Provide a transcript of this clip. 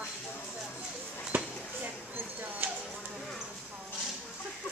Deck the dog with holly.